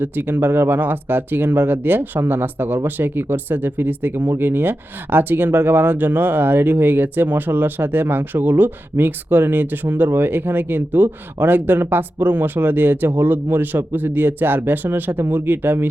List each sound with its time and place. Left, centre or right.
0.0 s speech: right